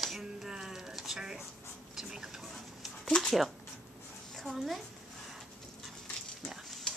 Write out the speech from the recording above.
In the chart to make a poem. Thank you. Comment? Yeah.